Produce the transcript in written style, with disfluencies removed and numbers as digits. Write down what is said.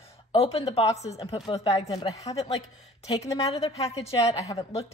Opened the boxes and put both bags in, but I haven't like taken them out of their package yet. I haven't looked